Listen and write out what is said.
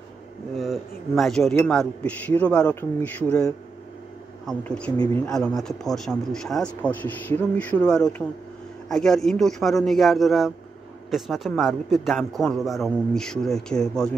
مجاری مربوط به شیر رو براتون میشوره. همونطور که می‌بینین علامت پارچ هم روش هست، پارچ شیر رو میشوره براتون. اگر این دکمه رو نگه دارم، قسمت مربوط به دمکن رو برامون میشوره که باز.